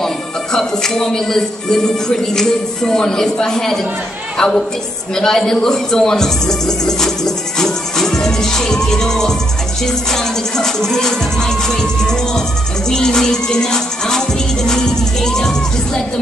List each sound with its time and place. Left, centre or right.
0.0 s speech: centre
5.1 s music: centre